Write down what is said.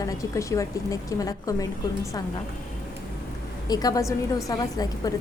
कशी वाटली ही नक्की मला कमेंट करून सांगा. एका बाजूनी डोसा भाजला की परत.